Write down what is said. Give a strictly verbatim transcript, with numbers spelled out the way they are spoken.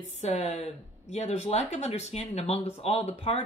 It's, uh, yeah, there's lack of understanding amongst all the parties.